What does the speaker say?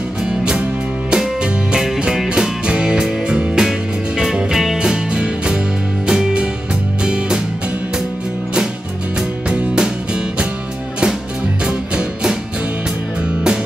(no speech)